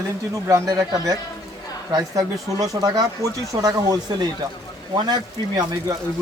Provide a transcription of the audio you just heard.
Valentino ব্র্যান্ডের একটা bag, price থাকবে 1600 টাকা, 2500 টাকা হোলসেলে। এটা অনেক প্রিমিয়াম এগুলো।